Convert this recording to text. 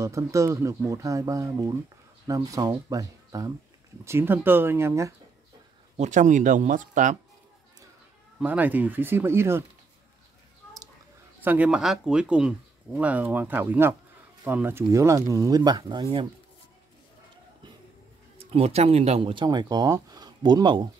Thân tơ được 1 2 3 4 5 6 7 8 9 thân tơ anh em nhé. 100.000 đồng mã số 8. Mã này thì phí ship nó ít hơn. Sang cái mã cuối cùng cũng là Hoàng Thảo Ý Ngọc, còn là chủ yếu là nguyên bản đó anh em. 100.000 đồng, ở trong này có 4 mẫu.